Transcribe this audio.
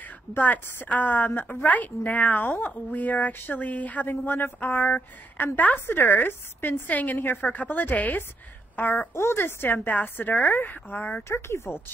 But right now we are actually having one of our ambassadors been staying in here for a couple of days. Our oldest ambassador, our turkey vulture.